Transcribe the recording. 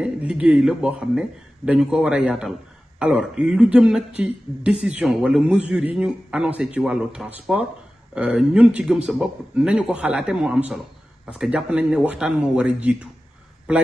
Liggéey la boo xam ne dañu ko war a yaatal. Alors lu jëm nag ci décision wala mesure yi ñu annoncé ci wàllu transport, ñun ci Gëm Sa Bopp nañu ko xalaate moo am solo, parce que jàpp nañ ne waxtaan moo war a jiitu.